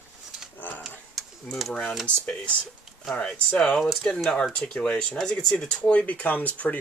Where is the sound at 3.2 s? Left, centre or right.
Centre.